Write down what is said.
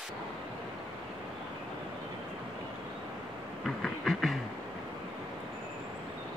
(no speech)